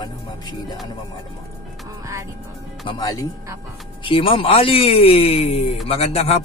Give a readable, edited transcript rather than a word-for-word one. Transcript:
Ano, Ma'am Sheila? Ano ma'am, ano mo? Ma'am Ali po. Ma'am Ali? Apo. Si Ma'am Ali! Magandang hapon.